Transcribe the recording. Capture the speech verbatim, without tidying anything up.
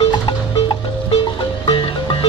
(no speech)